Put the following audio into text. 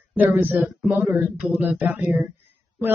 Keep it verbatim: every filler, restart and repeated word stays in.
There was a motor pulled up out here. Well,